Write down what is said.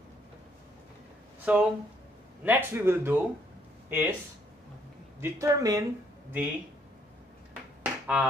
So, next we will do is determine the